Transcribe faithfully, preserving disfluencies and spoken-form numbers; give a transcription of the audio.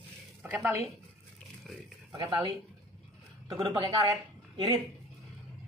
Pakai tali. Pakai tali. Teu kudu pakai karet, irit.